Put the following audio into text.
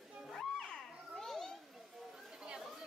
Where?